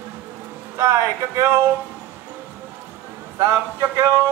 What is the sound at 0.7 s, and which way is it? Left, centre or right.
Speech, right.